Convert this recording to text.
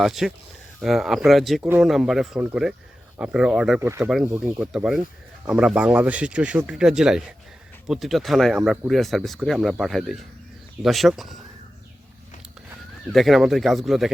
আছে। আপনারা যে কোনো নাম্বারে ফোন করে আপনারা অর্ডার করতে পারেন, বুকিং করতে পারেন। আমরা বাংলাদেশের 64টা জেলায় প্রতিটা থানায় আমরা কুরিয়ার সার্ভিস করে আমরা পাঠাই দিই। দর্শক দেখেন আমাদের গাছগুলো দেখেন।